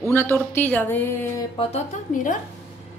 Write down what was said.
Una tortilla de patata, mirad.